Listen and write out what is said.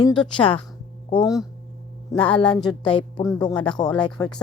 Nindot siya kung naa lang jud tay pundo nga dako, like for example.